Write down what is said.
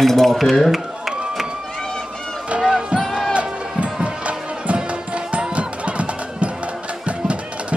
The ball carrier.